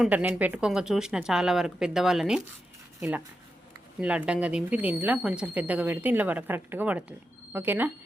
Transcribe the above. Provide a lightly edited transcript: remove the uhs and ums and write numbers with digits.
నేను పెట్టుకోగా చూసిన చాలా వరకు పెద్దవాళ్ళని ఇలా ఇలా అడ్డంగా దింపి దీంట్లో కొంచెం పెద్దగా పెడితే ఇలా కరెక్ట్గా పడుతుంది. ఓకేనా?